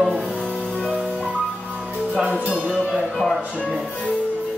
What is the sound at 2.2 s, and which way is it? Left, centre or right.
Speech, right.